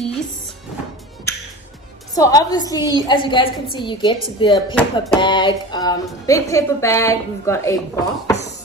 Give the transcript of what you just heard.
So obviously, as you guys can see, you get the paper bag, big paper bag. We've got a box.